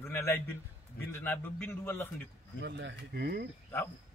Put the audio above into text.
Lu ne lay bind, bind naa ba bind walax ndiku. Wallaahi. Waaw.